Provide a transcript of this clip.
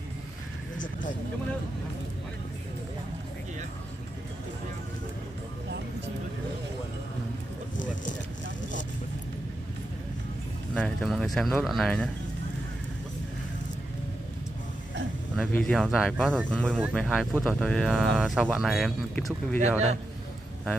Này cho mọi người xem nốt đoạn này nhé. Này video dài quá rồi, cũng 11 12 phút rồi. Thôi sau bạn này em kết thúc cái video ở đây. Đấy.